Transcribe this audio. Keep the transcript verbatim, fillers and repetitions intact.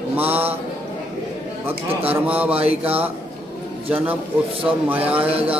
माँ भक्त कर्माबाई का जन्म उत्सव मनाया जा।